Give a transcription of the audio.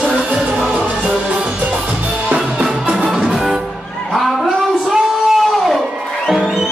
¡Aplauso!